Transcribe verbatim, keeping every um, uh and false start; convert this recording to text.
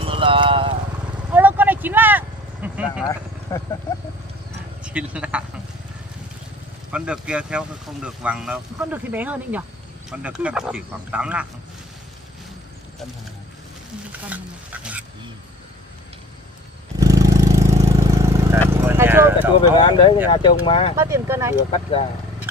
Là Ôi, con này chín lạng. Chín lạng. Con được kia theo không được bằng đâu. Con được thì bé hơn đấy nhỉ? Con được chắc chỉ khoảng tám lạng. Cà chua, cà chua về ăn đấy, nhà trồng mà. Bao tiền cân này? Vừa cắt ra.